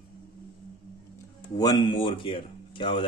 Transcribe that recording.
One more care क्या हो।